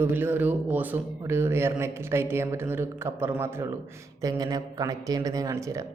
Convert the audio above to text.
ട്യൂബിൽ ഒരു ഓസും ഒരു എയർ നെക്കിൽ ടൈറ്റ് ചെയ്യാൻ പറ്റുന്നൊരു കപ്പർ മാത്രമേ ഉള്ളൂ. ഇതെങ്ങനെ കണക്ട് ചെയ്യേണ്ടത് ഞാൻ കാണിച്ചു തരാം.